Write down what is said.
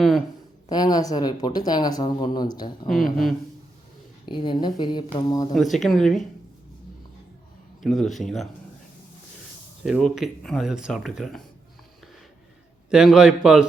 தேங்காய் சிரவி போட்டு தேங்காய் சாதம் கொண்டு வந்துட்டேன். அவ்வளோதான். இது என்ன பெரிய பிரமாதம்? அந்த சிக்கன் கிரேவி கிண்ணத்தில் வச்சிங்களா? சரி, ஓகே, நான் அதை எடுத்து சாப்பிட்டுக்கிறேன். தேங்காய் பால்.